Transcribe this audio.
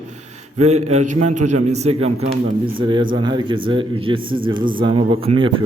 Ve Ercüment Hocam Instagram kanalından bizlere yazan herkese ücretsiz yıldızname bakımı yapıyor.